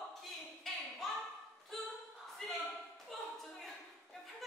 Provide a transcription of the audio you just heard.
Kick and 1, 2, 3, 4. 죄송해요. 그냥 팔.